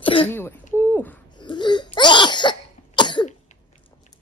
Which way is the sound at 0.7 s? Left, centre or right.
Centre.